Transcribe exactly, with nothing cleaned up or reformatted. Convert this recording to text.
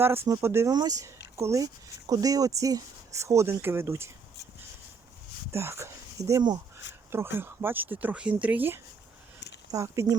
Зараз ми подивимось, коли, куди оці сходинки ведуть. Так, йдемо трохи, бачите, трохи інтриги. Так, піднімаємо.